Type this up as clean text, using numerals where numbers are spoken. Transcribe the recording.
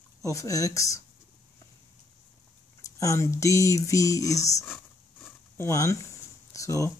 of x and dv is 1, so.